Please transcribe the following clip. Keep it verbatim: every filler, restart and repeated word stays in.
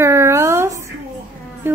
Girls.